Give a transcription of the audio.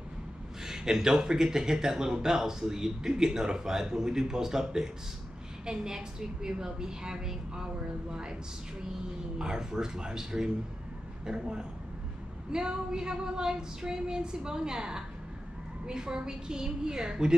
And don't forget to hit that little bell so that you do get notified when we do post updates. And next week we will be having our live stream. Our first live stream in a while. No, we have a live stream in Sibonga before we came here. We did.